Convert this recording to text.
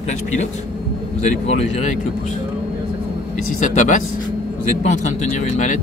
Flash pilote, vous allez pouvoir le gérer avec le pouce. Et si ça tabasse, vous n'êtes pas en train de tenir une mallette.